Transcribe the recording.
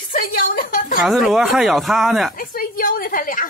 摔跤呢？卡斯罗还咬他呢。还摔跤呢，他俩。